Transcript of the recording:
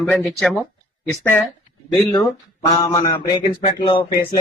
Complaint ఇచ్చాము. ఇస్తే వీళ్ళు మన బ్రేక్ ఇన్స్పెక్టర్ లో ఫేస్.